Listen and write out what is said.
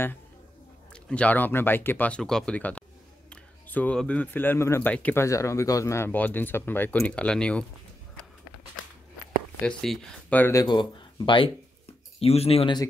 जा रहा हूँ अपने बाइक के पास, रुको आपको दिखाता हूँ। अभी मैं फ़िलहाल मैं अपने बाइक के पास जा रहा हूँ because मैं बहुत दिन से अपने बाइक को निकाला नहीं हूँ। Let's see. पर देखो बाइक यूज़ नहीं होने से।